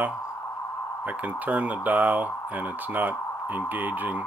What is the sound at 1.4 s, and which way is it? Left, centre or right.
Speech, right.